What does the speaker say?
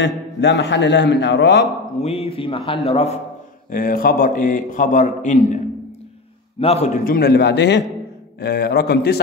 لا محل لها من الاعراب وفي محل رفع خبر إيه؟ خبر إن. ناخد الجملة اللي بعدها رقم 9.